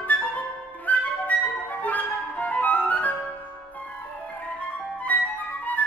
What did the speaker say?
(no speech)